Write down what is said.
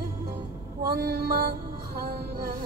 원망하네.